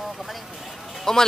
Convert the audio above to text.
Oh, Malingku. Oh,